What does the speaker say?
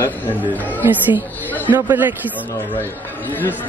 Left-handed. You see? No, but like he's... Oh no, right. You just